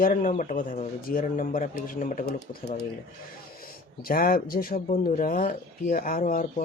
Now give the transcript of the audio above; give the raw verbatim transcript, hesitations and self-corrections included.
GRN নাম্বারটা কোথায় পাবে? GRN number, application নাম্বারটাগুলো কোথায় পাবে? এগুলো যা যেসব বন্ধুরা পি আর আর।